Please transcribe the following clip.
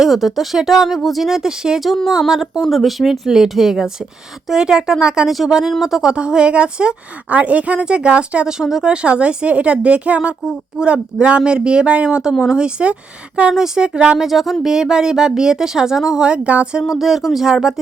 হতো। তো সেটাও আমি বুঝি নাই, তো সেজন্য আমার 15-20 মিনিট লেট হয়ে গেছে। তো এটা একটা নাকানি চুবানির মতো কথা হয়ে গেছে। আর এখানে যে গাছটা এত সুন্দর করে সাজাইছে, এটা দেখে আমার খুব পুরা গ্রামের বিয়ে বাড়ির মতো মনে হয়েছে। কারণ হয়েছে গ্রামে যখন বিয়ে বাড়ি বা বিয়েতে সাজানো হয়, গাছের মধ্যে এরকম ঝাড়বাতি।